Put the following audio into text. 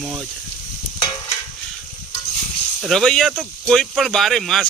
મોજ. રવૈયા તો કોઈ પણ બારે માસ.